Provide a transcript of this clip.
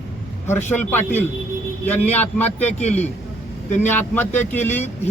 हर्षल पाटील यांनी आत्महत्या केली. त्यांनी आत्महत्या केली.